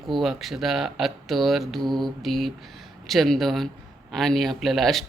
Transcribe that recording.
अक्षदा, अत्तर, धूप, दीप, चंदन आणि आपल्याला.